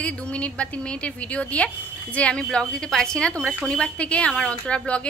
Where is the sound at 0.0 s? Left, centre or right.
Centre.